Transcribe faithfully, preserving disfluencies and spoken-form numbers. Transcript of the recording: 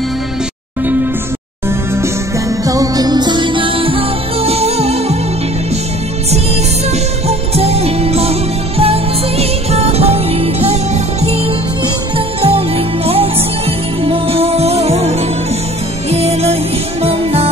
人道在那方，此心空張望，不知他去向，天天等到令我痴望。夜裏望。